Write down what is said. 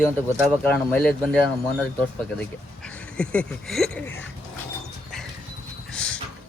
ಅಂತ ಗೊತ್ತಾಗ್ಬೇಕಲ್ಲ ಅಣ್ಣ. ಮೈಲೇಜ್ ಬಂದೆ ನಮ್ಮ ಓನರ್ಗೆ ತೋರಿಸ್ಬೇಕು ಅದಕ್ಕೆ.